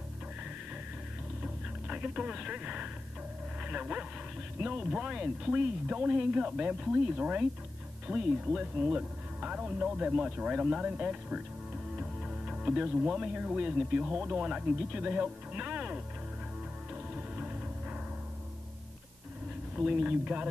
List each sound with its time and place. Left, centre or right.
1.4 s radio: centre
3.6 s speech: centre
12.0 s music: centre
13.1 s speech: centre
16.9 s music: right
19.7 s speech: centre